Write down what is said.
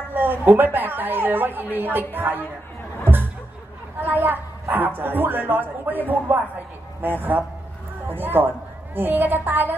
เลย กูไม่แปลกใจเลยว่าอีลีติดใครเนี่ย อะไรอ่ะ เปล่ากูพูดลอยๆกูไม่ได้พูดว่าใครนี่ แม่ครับมานี่ก่อน นี่ ตีกันจะตายแล้ว